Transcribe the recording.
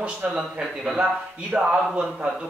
Emotional ಅಂತ ಹೇಳ್ತೀವಲ್ಲ, ಇದು ಆಗುವಂತಹದ್ದು.